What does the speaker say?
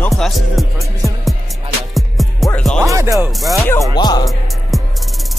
No classes in the freshman center? I know. Where is all Why though, bro? Yo, why?